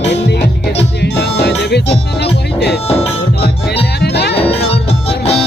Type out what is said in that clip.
কালকে যদি এরকম হয় দেবে সুলতানা বইতে, তবে প্লেয়ারেরা।